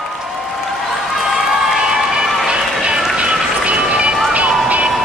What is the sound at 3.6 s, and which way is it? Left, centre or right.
Music, right.